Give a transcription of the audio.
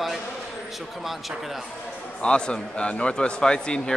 Fight, so come out and check it out. Awesome. Northwest Fight Scene here.